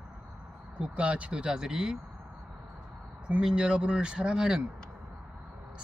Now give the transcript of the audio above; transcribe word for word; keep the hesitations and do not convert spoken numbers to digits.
국가 지도자들이 국민 여러분을 사랑하는.